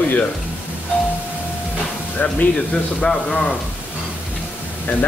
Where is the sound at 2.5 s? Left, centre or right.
Centre.